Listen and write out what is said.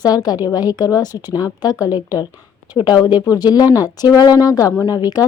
કાર્યવાહી કરવા સૂચના આપતા કલેક્ટર. છોટાઉદેપુર જિલ્લાના છેવાડાના ગામોના વિકાસ.